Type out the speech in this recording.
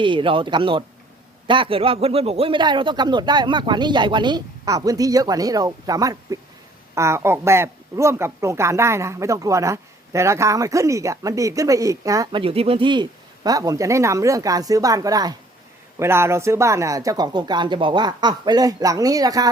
เรากำหนด ถ้าเกิดว่าเพื่อนๆบอกโอ้ยไม่ได้เราต้องกำหนดได้มากกว่านี้ใหญ่กว่านี้พื้นที่เยอะกว่านี้เราสามารถ ออกแบบร่วมกับโครงการได้นะ ไม่ต้องกลัวนะ แต่ราคามันขึ้นอีกอ่ะมันดีดขึ้นไปอีกนะมันอยู่ที่พื้นที่เพราะผมจะแนะนำเรื่องการซื้อบ้านก็ได้ เวลาเราซื้อบ้านอ่ะเจ้าของโครงการจะบอกว่าอ่ะไปเลยหลังนี้ราคา